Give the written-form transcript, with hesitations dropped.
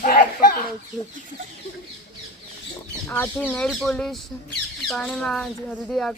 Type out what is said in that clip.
પકડે છે. આથી નેલ પોલિશ પાણીમાં જલ્દી.